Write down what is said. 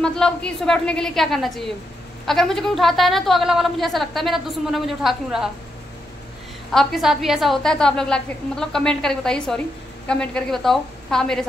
मतलब कि सुबह उठने के लिए क्या करना चाहिए? अगर मुझे कोई उठाता है ना तो अगला वाला मुझे ऐसा लगता है मेरा दुश्मन है, मुझे उठा क्यों रहा। आपके साथ भी ऐसा होता है तो आप लोग मतलब कमेंट करके बताइए, सॉरी कमेंट करके बताओ। हाँ मेरे साथ।